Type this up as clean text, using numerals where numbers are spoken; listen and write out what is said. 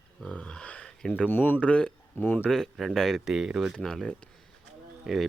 இன்று 3/3/2024 இதை.